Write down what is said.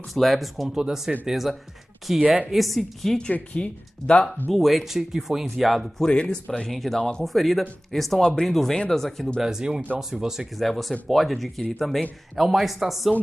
Labs, com toda certeza, que é esse kit aqui da Bluetti, que foi enviado por eles para a gente dar uma conferida. Eles estão abrindo vendas aqui no Brasil, então se você quiser, você pode adquirir também. É uma estação